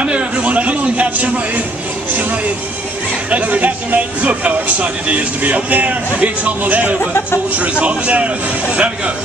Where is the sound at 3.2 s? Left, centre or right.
Right.